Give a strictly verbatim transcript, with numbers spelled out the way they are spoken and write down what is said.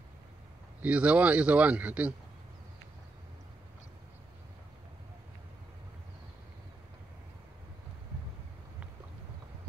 Is the one, is the one, I think.